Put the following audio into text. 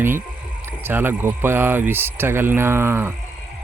చాలా గొప్ప విశిష్టగలిగిన.